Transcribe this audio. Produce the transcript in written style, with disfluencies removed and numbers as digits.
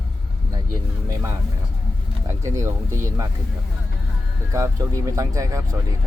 นะเย็นไม่มากนะครับ หลังจากนี้ก็คงจะเย็นมากขึ้นครับ ครับโชคดีไม่ตั้งใจครับ สวัสดีครับ